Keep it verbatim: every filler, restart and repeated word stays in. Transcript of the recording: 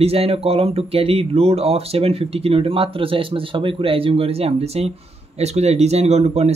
Design a column to carry load of seven fifty kilonewton मात्र छ। यसमा चाहिँ सबै कुरा एज्युम गरेर चाहिँ हामीले चाहिँ यसको चाहिँ डिजाइन गर्नुपर्ने।